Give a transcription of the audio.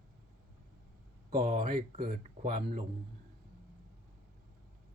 ก่อให้เกิดความหลง